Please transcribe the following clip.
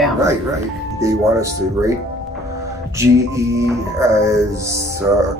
Right, right. They want us to rate GE as a